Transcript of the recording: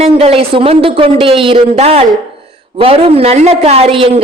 எண்ணங்களை சுமந்து கொண்டே இருந்தால் வரும் நல்ல காரியங்கள்.